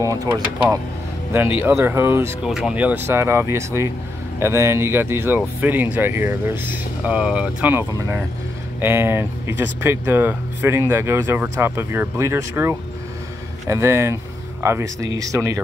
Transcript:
Going towards the pump. Then the other hose goes on the other side, obviously. And then you got these little fittings right here. There's a ton of them in there. And you just pick the fitting that goes over top of your bleeder screw. And then obviously you still need a